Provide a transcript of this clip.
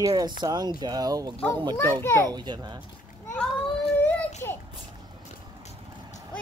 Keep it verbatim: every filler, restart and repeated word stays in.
Hear a song daw. Wag mo ko Oh, look mag-daw-daw dyan, ha? Oh, look it.